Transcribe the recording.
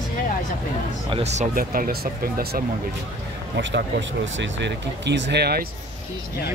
R$ 15 apenas. Olha só o detalhe dessa manga, gente. Vou mostrar a costa pra vocês verem aqui, R$ 15. R$ 15.